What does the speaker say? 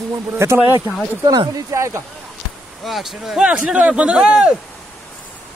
ये तो लाया क्या चुपका ना। नीचे आएगा। वो एक्सीडेंट हो बंद।